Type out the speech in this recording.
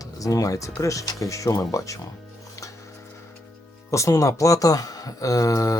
Знімається кришечка, і що ми бачимо? Основна плата.